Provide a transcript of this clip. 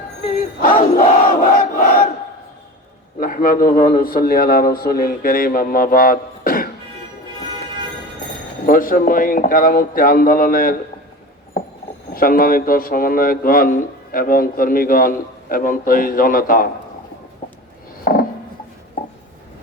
نحمده ونصلي على رسول الكريم، أما بعد। বৈষম্যহীন কারামুক্তি আন্দোলনের সম্মানিত সমন্বয়কগণ এবং কর্মীগণ এবং তৈরি জনতা।